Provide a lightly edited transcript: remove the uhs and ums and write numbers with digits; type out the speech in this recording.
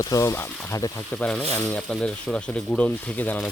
হাটে থাকতে পারে নাই, আমি আপনাদের সরাসরি গুডাউন থেকে জানানোর।